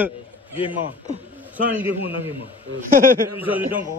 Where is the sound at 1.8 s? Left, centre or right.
Centre.